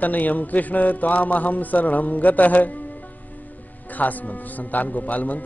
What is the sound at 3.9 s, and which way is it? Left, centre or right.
A man's voice, left.